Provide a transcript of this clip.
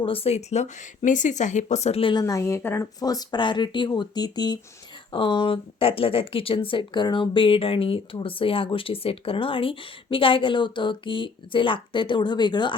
थोडंसं इथलं मेसीच आहे, पसरलेलं नाही आहे, कारण फर्स्ट प्रायोरिटी होती ती त्यातल्या त्यात किचन सेट करणं, बेड आणि थोडंसं ह्या गोष्टी सेट करणं. आणि मी काय केलं होतं की जे लागतंय तेवढं वेगळं.